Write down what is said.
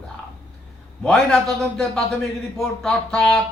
ময়না তদন্তের প্রাথমিক রিপোর্ট অর্থাৎ।